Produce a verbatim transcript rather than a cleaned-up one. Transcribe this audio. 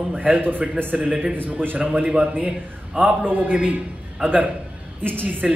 Health और fitness से related, इसमें कोई शर्म वाली बात नहीं है। आप लोगों के भी अगर इस चीज़ से।